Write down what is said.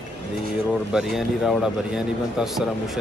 دی رور بریانی راوړه، بریانی به تاسو سره مو.